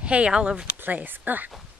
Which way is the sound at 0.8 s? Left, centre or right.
Right.